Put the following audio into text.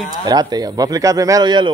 Espérate, voy a explicar primero, Hielo.